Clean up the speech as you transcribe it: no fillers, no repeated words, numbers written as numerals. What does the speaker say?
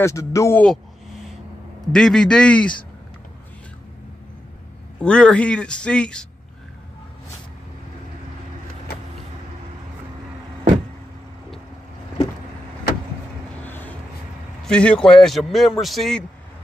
Has the dual DVDs, rear heated seats. Vehicle has your memory seat.